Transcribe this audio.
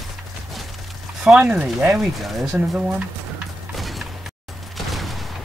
Finally, there we go. There's another one.